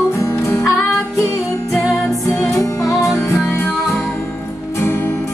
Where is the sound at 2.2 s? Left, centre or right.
Left.